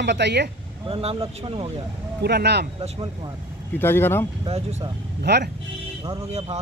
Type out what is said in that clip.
बताइए। मेरा नाम लक्ष्मण हो गया। पूरा नाम? लक्ष्मण कुमार। पिताजी का नाम? बैजू शाह। घर? घर हो गया।